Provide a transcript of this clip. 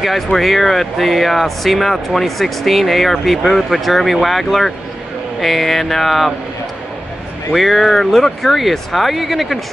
Guys, we're here at the SEMA 2016 ARP booth with Jeremy Wagler, and we're a little curious, how are you going to